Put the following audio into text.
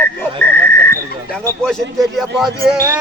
எங்க போச்சுன்னு தெரியப்பா அது.